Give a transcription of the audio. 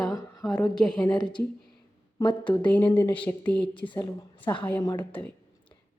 ಆರೋಗ್ಯ, ಎನರ್ಜಿ ಮತ್ತು ದೈನಂದಿನ ಶಕ್ತಿ ಹೆಚ್ಚಿಸಲು ಸಹಾಯ ಮಾಡುತ್ತವೆ.